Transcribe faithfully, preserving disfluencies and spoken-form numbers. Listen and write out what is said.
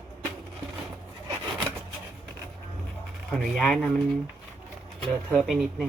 ขออนุญาตนะมัน เลอะเทอะไปนิดนึง